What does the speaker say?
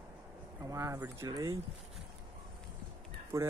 É uma árvore de lei. Por